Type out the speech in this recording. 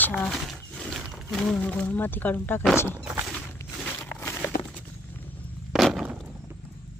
अच्छा, गोळून गोळून माती काढून टाकायची.